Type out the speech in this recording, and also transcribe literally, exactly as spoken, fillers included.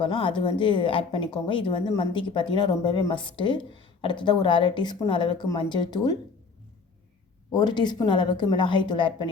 அது வந்து ஆட் பண்ணிக்கோங்க. இது வந்து மந்திக்கு பார்த்திங்கன்னா ரொம்பவே மஸ்ட்டு. அடுத்ததாக ஒரு அரை டீஸ்பூன் அளவுக்கு மஞ்சள் தூள், ஒரு டீஸ்பூன் அளவுக்கு மிளகாய் தூள் ஆட் பண்ணி.